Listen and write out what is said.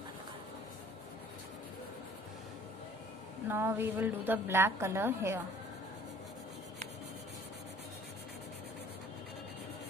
Now we will do the black color here.